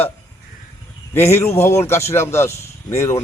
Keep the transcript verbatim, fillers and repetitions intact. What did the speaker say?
Nehru Bhavan, Kashiram Das Nehru.